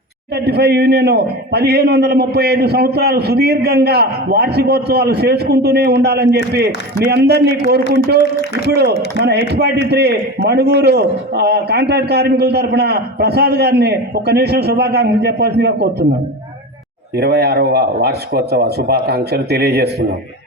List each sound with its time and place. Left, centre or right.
0.4 s a man's voice: right
8.7 s a man's voice: right
17.2 s speech: right